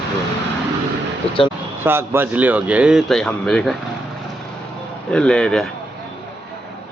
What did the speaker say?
तो चल, શાકભાજી લેવા ગયા એ તઈ હમ મેરે એ લે રહ્યા.